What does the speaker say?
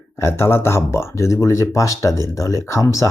তালাতা হাব্বা। যদি বলি যে 5টা দিন, তাহলে খামসা।